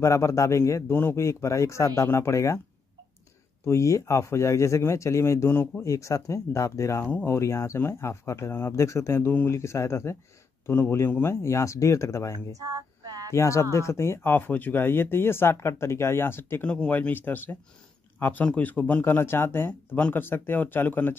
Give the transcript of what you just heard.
बराबर दाबेंगे, दोनों को एक बार एक साथ दाबना पड़ेगा तो ये ऑफ हो जाएगा। जैसे कि मैं चलिए मैं दोनों को एक साथ में दाब दे रहा हूँ और यहाँ से मैं ऑफ कर ले रहा हूँ। आप देख सकते हैं दो उंगली की सहायता से दोनों वॉल्यूम को मैं यहाँ से देर तक दबाएंगे तो यहाँ से आप देख सकते हैं ये ऑफ हो चुका है। ये तो ये शॉर्टकट तरीका है। यहाँ से टेक्नो मोबाइल में इस तरह से ऑप्शन को इसको बंद करना चाहते हैं तो बंद कर सकते हैं और चालू करना।